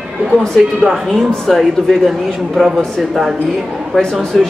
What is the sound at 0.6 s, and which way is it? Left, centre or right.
A man's voice, centre.